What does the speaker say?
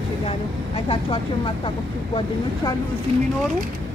ጋር ነው። አይታችኋቸው የማታውቁት ጓደኞች አሉ እዚህ የሚኖሩ።